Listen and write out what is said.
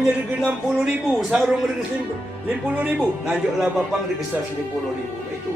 Rege 60.000, sarung rege 50.000. Nanjuklah bapang rege 150.000. Itu.